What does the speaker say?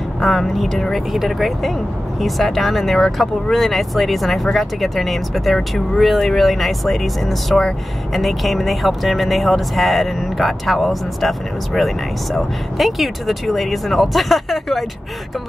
And he did a great thing. He sat down, and there were a couple really nice ladies, and I forgot to get their names, but there were two really, really nice ladies in the store, and they came and they helped him, and they held his head and got towels and stuff, and it was really nice. So thank you to the two ladies in Ulta who I